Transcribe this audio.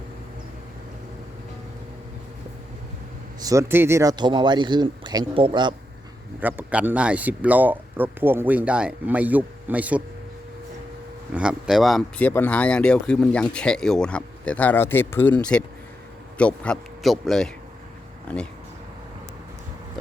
ส่วนที่ที่เราถมเอาไว้นี่คือแข็งโป๊กแล้วครับ รับประกันได้10 ล้อรถพ่วงวิ่งได้ไม่ยุบไม่สุด นะครับ แต่ว่าเสียปัญหาอย่างเดียวคือมันยังแฉะอยู่นะครับ แต่ถ้าเราเทพื้นเสร็จ จบครับจบเลย อันนี้